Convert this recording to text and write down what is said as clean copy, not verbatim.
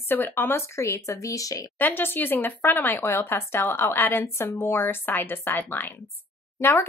so it almost creates a V shape. Then just using the front of my oil pastel, I'll add in some more side-to-side lines. Now we're